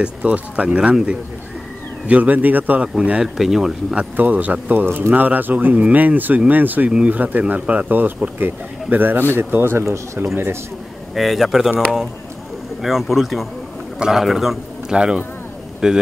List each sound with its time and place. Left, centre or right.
0.0 s speech: right
2.0 s speech: right
2.9 s speech: centre
4.2 s a man's voice: right
11.1 s speech: centre
12.8 s a man's voice: centre